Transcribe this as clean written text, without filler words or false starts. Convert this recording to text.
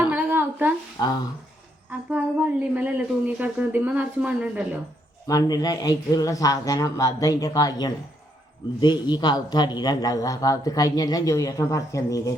നമ്മളെ കാവുത്ത. ആ. അപ്പൊ അത് വള്ളിമലല്ലേ തൂങ്ങി കിടക്കണത്? ഇതിമ്മ നിറച്ച് മണ്ണുണ്ടല്ലോ. മണ്ണിലെ അതിക്കുള്ള സാധനം അതതിന്റെ കായാണ്. ഇത് ഈ കാവത്ത് അടിയിലുണ്ടാവുക. ആ കാവത്ത് കഴിഞ്ഞെല്ലാം ജോയിയേട്ടൻ പറിച്ചു തന്നില്ലേ.